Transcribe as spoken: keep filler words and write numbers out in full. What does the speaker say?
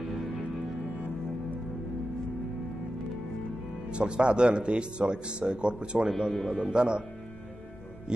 See oleks vähetõenäoline, et Eestis oleks korporatsioonid, nagu nad on täna.